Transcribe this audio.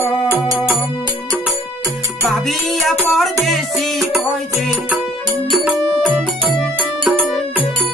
ভাবিয়া পরদেশি কয় যে।